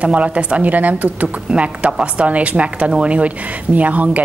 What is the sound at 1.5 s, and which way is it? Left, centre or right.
A woman's voice, right.